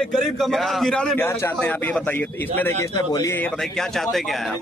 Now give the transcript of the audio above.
गरीब का मकान गिराने में क्या चाहते हैं आप, ये बताइए। इसमें देखिए, इसमें बोलिए, ये बताइए क्या चाहते क्या है आप?